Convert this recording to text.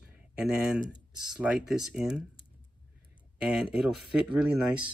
And then slide this in, and it'll fit really nice.